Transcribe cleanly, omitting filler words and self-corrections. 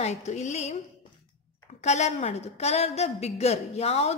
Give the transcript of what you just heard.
ಆಯಿತು. ಇಲ್ಲಿ ಕಲರ್ ಮಾಡೋದು, colour the bigger ಯಾವುದು.